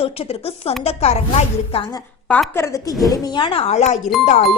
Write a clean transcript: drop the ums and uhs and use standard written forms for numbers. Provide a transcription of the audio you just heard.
தோற்றத்திற்கு சொந்தக்காரங்களா இருக்காங்க. பார்க்கறதுக்கு எளிமையான ஆளா இருந்தாலும்.